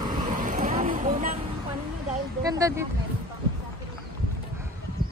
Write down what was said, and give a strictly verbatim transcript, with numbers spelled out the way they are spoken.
Ganda dito.